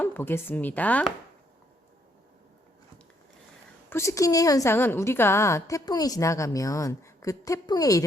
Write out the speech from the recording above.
보겠습니다. 푸스키니 현상은 우리가 태풍이 지나가면 그 태풍의